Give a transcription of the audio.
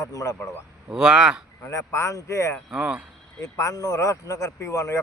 મળે પડવા. વાહ. અને પાન છે, એ પાનનો રસ નકર પીવાનો.